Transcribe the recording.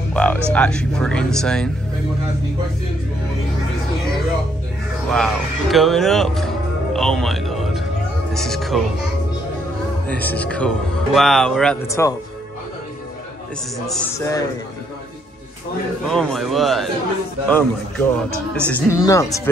Wow, it's actually pretty insane. Wow, we're going up. Oh my God, this is cool. This is cool. Wow, we're at the top. This is insane. Oh my word. Oh my God. This is nuts.